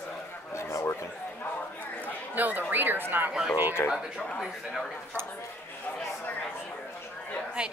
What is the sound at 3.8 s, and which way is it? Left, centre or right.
Speech, left.